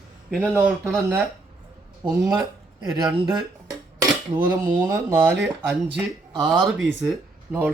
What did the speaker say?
പിന്നെ നോൾട്ട തന്നെ 1, 2, അതുപോലെ 3, 4, 5, 6 പീസ്.